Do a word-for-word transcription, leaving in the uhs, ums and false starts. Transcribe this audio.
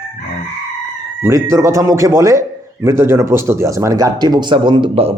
মৃত্যুর কথা মুখে বলে, মৃত্যুর জন্য প্রস্তুতি আছে, মানে গাট্টি বুকসা বন্ধ।